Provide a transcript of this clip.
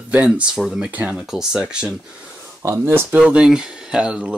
Vents for the mechanical section on this building, added a little.